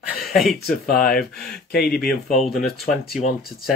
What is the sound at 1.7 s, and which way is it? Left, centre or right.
Speech, left.